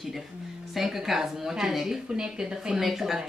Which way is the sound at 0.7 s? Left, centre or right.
Centre.